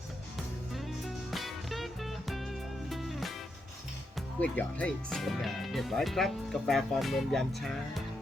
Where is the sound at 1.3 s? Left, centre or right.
Centre.